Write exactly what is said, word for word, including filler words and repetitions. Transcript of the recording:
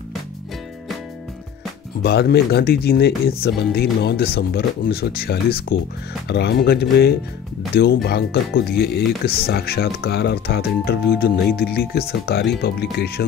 बाद में गांधी जी ने इस संबंधी नौ दिसंबर उन्नीस सौ छियालीस को रामगंज में देवभांकर को दिए एक साक्षात्कार अर्थात इंटरव्यू, जो नई दिल्ली के सरकारी पब्लिकेशन।